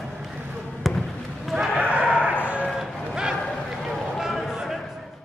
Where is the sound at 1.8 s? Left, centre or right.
Right.